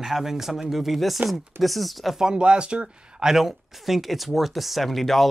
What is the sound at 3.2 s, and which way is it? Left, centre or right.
Speech, centre.